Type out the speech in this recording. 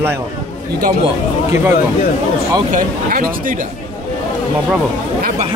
Later. You done what? Give over? Yeah, of course. Okay. How did you do that? My brother. How, but